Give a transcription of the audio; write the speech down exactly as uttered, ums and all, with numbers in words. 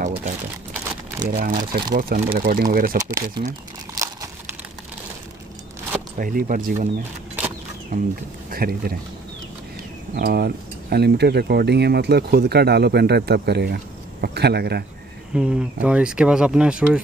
होता है। तो ये रहा हमारा set box, recording वगैरह सब कुछ है इसमें। पहली बार जीवन में हम खरीद रहे हैं और अनलिमिटेड रिकॉर्डिंग है, मतलब खुद का डालो पेन ड्राइव तब करेगा, पक्का लग रहा है। हम्म, तो इसके पास अपना स्टोरेज।